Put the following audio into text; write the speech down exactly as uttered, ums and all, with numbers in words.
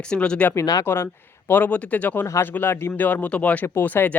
ভ্যাকসিনগুলো যদি আপনি না করান, পরবর্তীতে যখন হাঁসগুলা ডিম দেওয়ার মতো বয়সে পৌঁছায় যায়।